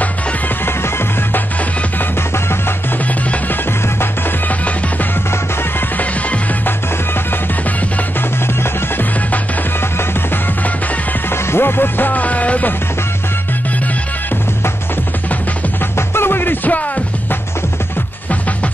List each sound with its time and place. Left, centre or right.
0.7 s music: left
5.9 s music: left
11.2 s music: left
16.2 s music: left